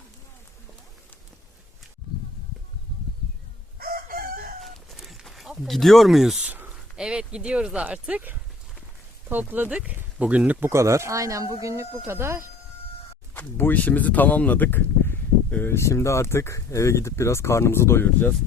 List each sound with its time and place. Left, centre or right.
4.6 s a sound: centre
6.4 s a sound: right
6.7 s speech: centre
10.7 s speech: right
13.3 s speech: left
15.7 s speech: left